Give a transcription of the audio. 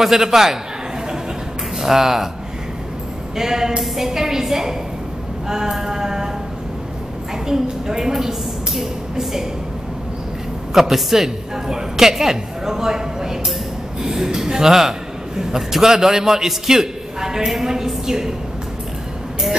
Masa depan. Ha. The second reason, I think Doraemon is cute person. Bukan person. Cat kan? Robot, whatever. Ha. Cukuplah, Doraemon is cute. Doraemon is cute. The